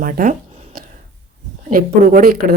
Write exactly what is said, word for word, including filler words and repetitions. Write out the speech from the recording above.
అనమాట. ఎప్పుడు కూడా ఇక్కడ.